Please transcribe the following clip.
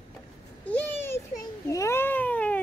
Yay, train. Yes.